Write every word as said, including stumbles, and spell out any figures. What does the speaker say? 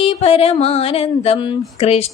Paramanandam. Krishna.